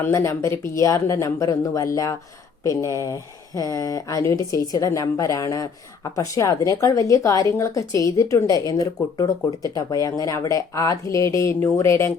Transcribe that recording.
തന്ന നമ്പർ PR-ന്റെ നമ്പറൊന്നുമല്ല, പിന്നെ അനുവിന്റെ ചേച്ചിയുടെ നമ്പറാണ്. പക്ഷേ അതിനേക്കാൾ വലിയ കാര്യങ്ങളൊക്കെ ചെയ്തിട്ടുണ്ട് എന്നൊരു കൊട്ടൂടെ കൊടുത്തിട്ടാ പോയി. അങ്ങനെ അവിടെ ആദിലയുടെയും നൂറയുടെയും